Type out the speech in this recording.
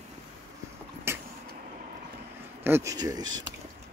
That's Jace.